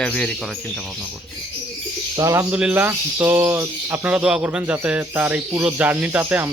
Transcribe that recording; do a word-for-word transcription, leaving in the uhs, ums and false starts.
Aviary করার চিন্তা ভাবনা করছি। তো আলহামদুলিল্লাহ, তো আপনারা দোয়া করবেন যাতে তার এই পুরো জার্নিটাতে।